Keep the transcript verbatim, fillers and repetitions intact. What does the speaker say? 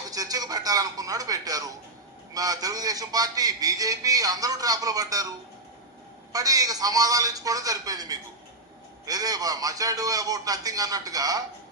చర్చకు పెట్టాలనుకున్నాడు, పెట్టారు. మా తెలుగుదేశం పార్టీ, బీజేపీ అందరూ ట్రాపులో పడ్డారు. పడి ఇక సమాధానం ఇచ్చుకోవడం సరిపోయింది మీకు. ఏదే much about nothing అన్నట్టుగా.